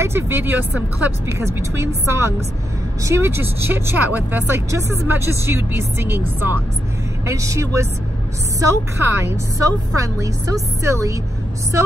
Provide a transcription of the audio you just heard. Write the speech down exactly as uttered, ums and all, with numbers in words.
To video some clips because between songs, she would just chit chat with us, like just as much as she would be singing songs. And she was so kind, so friendly, so silly, so